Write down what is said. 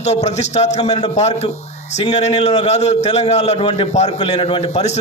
ఎంతో ప్రతిష్టాత్మకమైన పార్కు సింగరేణిలో కాదు, తెలంగాణలో అటువంటి పార్కు లేనటువంటి పరిస్థితి.